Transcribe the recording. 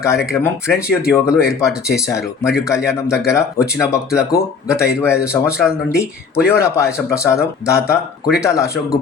కార్యక్రమం friends youth యువకులు ఏర్పాటు చేశారు. మరియు కళ్యాణం దగ్గర వచ్చిన భక్తులకు గత 25 సంవత్సరాల నుండి పులిహోర పాయసం ప్రసాదం దాత కురిటాల అశోక్.